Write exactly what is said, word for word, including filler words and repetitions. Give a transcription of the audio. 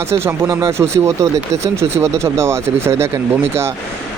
আছে, সম্পূর্ণ আপনারা সূচিপত্র দেখতেছেন, সূচিপত্র সব দেওয়া আছে। বিষয় দেখেন ভূমিকা।